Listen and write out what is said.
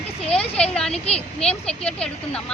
Sale చేయడానికి మేము security అడుగుతున్నాం.